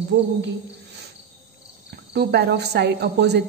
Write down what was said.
वो होगी। Two pair of side opposite.